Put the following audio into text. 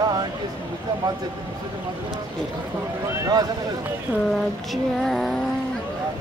ლაჯა.